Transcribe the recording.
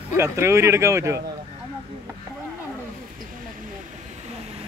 കത്ര ഊരി എടുക്കാൻ പറ്റുമോ?